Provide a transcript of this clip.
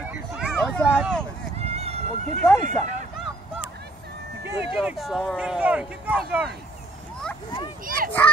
What's that? Well, keep going, Zach. Good job, Sarah. Keep going, Zoran.